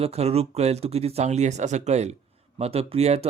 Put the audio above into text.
खरं रूप कळेल, तू किती चांगली आहेस असं कळेल. मात्र प्रिया तर.